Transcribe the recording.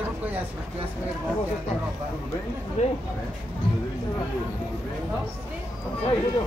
Não conhece, mas conhece meu irmão que é da Europa. Tudo bem? Tudo bem? Prazer em ver, tudo bem?